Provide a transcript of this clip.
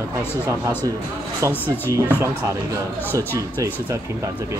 它事实上它是双四机双卡的一个设计，这也是在平板这边。